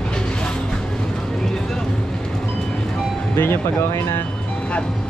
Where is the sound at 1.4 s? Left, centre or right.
Centre.